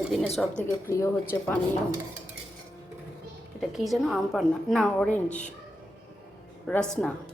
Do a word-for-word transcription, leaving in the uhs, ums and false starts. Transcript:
দিনে সব থেকে প্রিয় হচ্ছে পানীয়। এটা কী যেন, আম পান্না না, অরেঞ্জ রসনা।